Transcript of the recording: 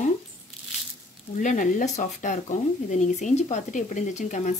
உள்ளே நல்லா சாஃப்டாக இருக்கும். இதை நீங்கள் செஞ்சு பார்த்துட்டு எப்படி இருந்துச்சுன்னு கமெண்ட்ஸ்.